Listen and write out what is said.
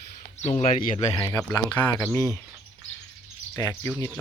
ลงรายละเอียดไว้ให้ครับหลังคาก็มี แตกอยู่นิด